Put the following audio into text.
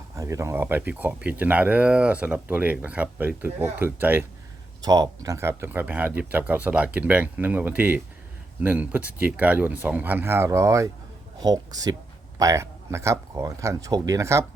ให้พี่น้องเอาไปพิเคราะห์พิจารณาเด้อสำหรับตัวเลขนะครับ ไปถึกอกถึกใจ ชอบนะครับจึงค่อยไปหาหยิบจับกับสลากกินแบ่งในเมื่อวันที่ 1 พฤศจิกายน 2568 นะครับ ขอให้ท่านโชคดีนะครับ